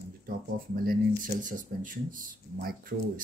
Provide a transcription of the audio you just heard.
On the top of melanin cell suspensions, micro